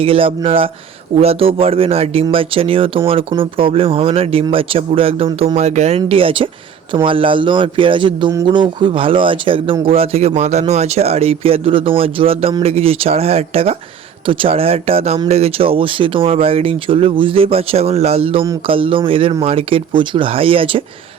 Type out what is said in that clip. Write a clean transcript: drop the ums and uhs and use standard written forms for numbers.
গেলে আপনারা উড়াতেও পারবেন, আর ডিম বাচ্চা নিয়েও তোমার কোনো প্রবলেম হবে না। ডিম বাচ্চা পুরো একদম তোমার গ্যারান্টি আছে। তোমার লালদমার পেয়ার আছে, দুমগুলোও খুবই ভালো আছে, একদম গোড়া থেকে বাঁধানো আছে। আর এই পেয়ার দুটো তোমার জোড়ার দাম রেখেছে 4000 টাকা। তো 4000 টাকা দাম রেখেছে, অবশ্যই তোমার বার্গেনিং চলবে। বুঝতেই পারছো এখন লালদম কালদম এদের মার্কেট প্রচুর হাই আছে।